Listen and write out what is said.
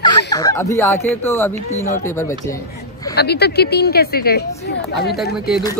और अभी आके तो अभी 3 और पेपर बचे हैं। अभी तक के 3 कैसे गए? अभी तक मैं कह दूँ।